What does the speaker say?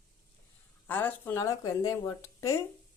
அரை ஸ்பூன் அளவுக்கு வெந்தயம் போட்டுட்டு.